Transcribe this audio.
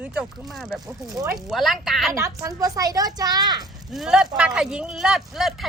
เจ้าขึ้นมาแบบโอ้โห โอ๊ย อลังการ ระดับสันบัวไซเดอร์จ้า เลิศมากค่ะหญิงเลิศเลิศค่ะ